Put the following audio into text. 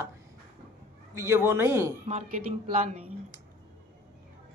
ये वो नहीं, मार्केटिंग प्लान नहीं है।